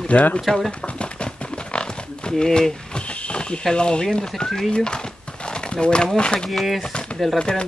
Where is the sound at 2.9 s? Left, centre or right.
Left.